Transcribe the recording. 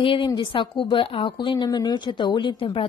Hedhim disa kube akulli në mënyrë që të ulim temperaturën.